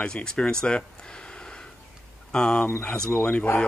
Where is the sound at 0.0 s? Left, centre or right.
Centre.